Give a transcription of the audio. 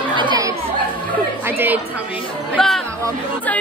I did, Tammy. But so.